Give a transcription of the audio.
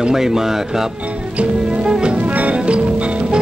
ยังไม่มาครับ